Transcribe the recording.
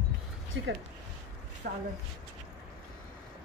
Chicken सालन।